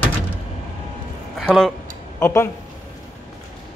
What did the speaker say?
Hello, open.